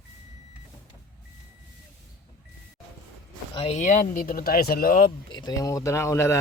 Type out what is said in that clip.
Ayan, dito na tayo sa loob. Ito yung una.